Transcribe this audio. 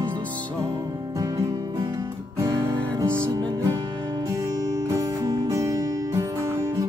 Do sol. Eu quero ser melhor que eu fui.